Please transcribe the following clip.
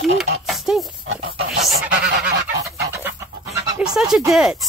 You stink. You're such a ditz.